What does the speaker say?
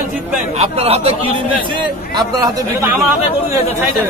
আপনার হাতে কিনে নিচ্ছি, আপনার হাতে বিক্রি। আমার হাতে গরু।